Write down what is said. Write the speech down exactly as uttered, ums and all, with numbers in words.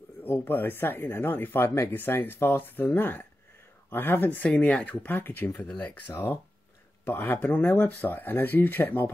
Or, well, it's that, you know, ninety-five meg is saying it's faster than that. I haven't seen the actual packaging for the Lexar, but I have been on their website. And as you check my